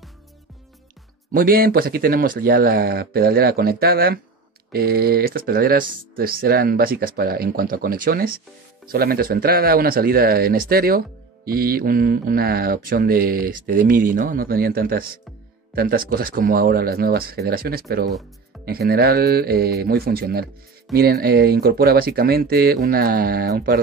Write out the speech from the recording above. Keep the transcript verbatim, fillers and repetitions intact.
Muy bien, pues aquí tenemos ya la pedalera conectada. Eh, estas pedaleras, pues, eran básicas para, en cuanto a conexiones. Solamente su entrada, una salida en estéreo y un, una opción de, este, de MIDI, ¿no? No tenían tantas, tantas cosas como ahora las nuevas generaciones, pero en general eh, muy funcional. Miren, eh, incorpora básicamente una, un par